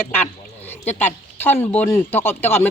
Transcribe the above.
จะตัดท่อนบนแต่ก่อนมัน